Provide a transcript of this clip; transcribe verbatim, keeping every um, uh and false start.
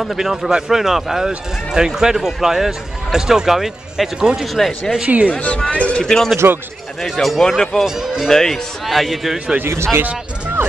They've been on for about three and a half hours. They're incredible players. They're still going. It's a gorgeous Les. There she is. She's been on the drugs. And there's a wonderful Lise. How you doing, sweetie? Give us a kiss.